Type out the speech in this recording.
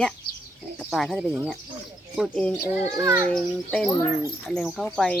สไตล์เขาจะเป็นอย่างเงี้ย พูดเองเออเองเต้นอะไรของเขาไป